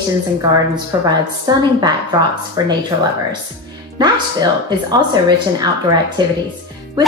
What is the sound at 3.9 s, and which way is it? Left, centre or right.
Speech, centre.